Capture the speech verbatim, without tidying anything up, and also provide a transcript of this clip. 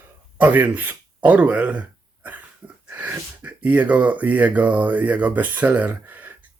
A więc Orwell i jego, jego, jego bestseller.